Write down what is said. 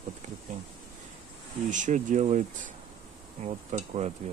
Подкрепление. И еще делает вот такой отвес.